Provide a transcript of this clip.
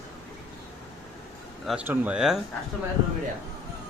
রাষ্ট্রন ভাই, হ্যাঁ। কাস্টমার রুমিয়া।